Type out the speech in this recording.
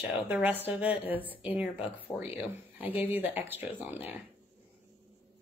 The rest of it is in your book for you. I gave you the extras on there.